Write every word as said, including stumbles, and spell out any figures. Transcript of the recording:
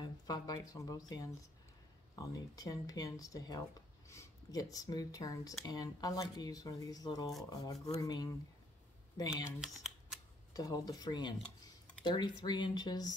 Five bites on both ends. I'll need ten pins to help get smooth turns, and I like to use one of these little uh, grooming bands to hold the free end. thirty-three inches.